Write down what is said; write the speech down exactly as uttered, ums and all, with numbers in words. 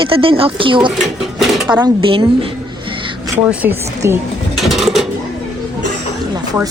Ito din, oh, cute. Parang bin. four fifty. Wala, four.